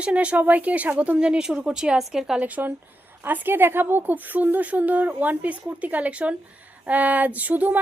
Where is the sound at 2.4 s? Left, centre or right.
Right.